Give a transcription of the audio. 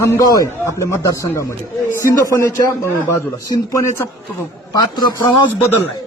खामगाव आहे आपल्या मतदारसंघामध्ये सिंदफणेच्या बाजूला सिंदफणेचा पात्र प्रवाहच बदललाय.